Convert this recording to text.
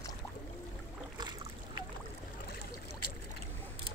(no speech)